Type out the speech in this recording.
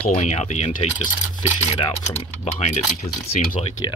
Pulling out the intake, just fishing it out from behind it, because it seems like, yeah,